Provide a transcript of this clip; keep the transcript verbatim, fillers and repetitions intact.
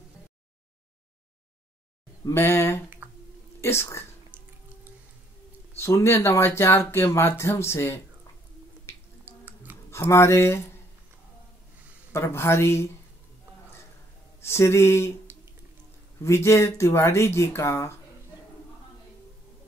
मैं इस शून्य नवाचार के माध्यम से हमारे प्रभारी श्री विजय तिवारी जी का।